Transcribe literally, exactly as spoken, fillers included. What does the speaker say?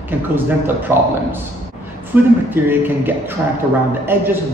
Can cause dental problems. Food and bacteria can get trapped around the edges of